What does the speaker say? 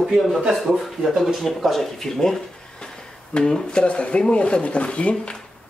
Kupiłem do testów i dlatego Ci nie pokażę, jakiej firmy. Teraz tak, wyjmuję te butelki.